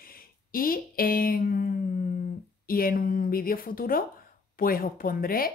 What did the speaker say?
Y en un vídeo futuro pues os pondré